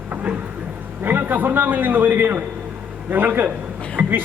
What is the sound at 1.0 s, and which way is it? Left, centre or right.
A man's voice, right.